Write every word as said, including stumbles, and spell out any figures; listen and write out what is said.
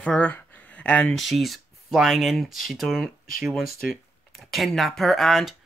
Her, and she's flying in. She don't. She wants to kidnap her, and.